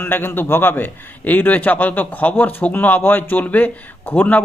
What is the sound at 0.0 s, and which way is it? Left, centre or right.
A man's voice, left.